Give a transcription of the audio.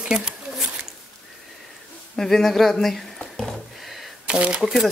Виноградный. Купила.